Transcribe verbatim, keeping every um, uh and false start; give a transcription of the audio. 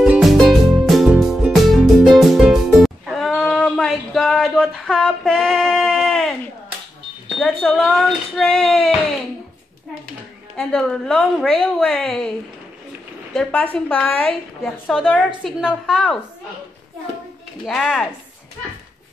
Oh my God, what happened? That's a long train and a long railway. They're passing by the Sodor Signal House. Yes.